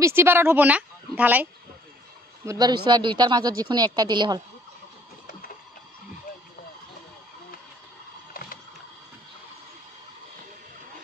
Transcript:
বৃহস্পতিবাৰত হ'ব না ঢালাই? বুধবাৰ বৃহস্পতিবাৰ দুইটাৰ মাজত যিকোনো একটা দিলে হ'ল।